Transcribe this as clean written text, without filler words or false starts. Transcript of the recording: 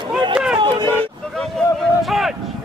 Touch!